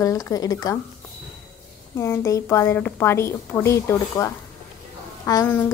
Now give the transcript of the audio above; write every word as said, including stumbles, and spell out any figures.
നിങ്ങൾക്ക് എടുക്കാം. ഞാൻ ദേ ഇപ്പോൾ അതിലോട്ട് പടി പൊടി ഇട്ട് കൊടുക്കുക. അതൊന്നും.